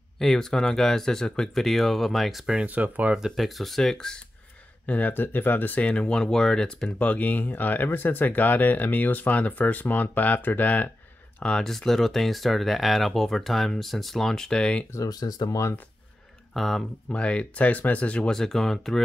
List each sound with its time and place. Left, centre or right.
0.2 s speech: centre
2.6 s speech: right
3.2 s speech: centre
4.8 s speech: left
5.8 s speech: left
7.0 s speech: left
11.6 s speech: centre
16.5 s speech: centre
17.1 s speech: left
18.3 s speech: centre